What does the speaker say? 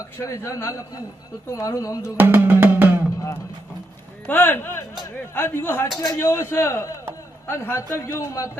અક્ષરે જ ના લખું તો મારું નામ જોગણી. પણ આ દીવો હાચવા જેવો છે અને હાચવ જેવું માતા.